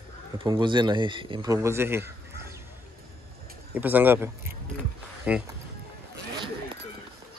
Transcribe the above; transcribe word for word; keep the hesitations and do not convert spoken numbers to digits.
Nipunguzie na hii, nipunguzie hii. Hii pesa ngapi? Mm.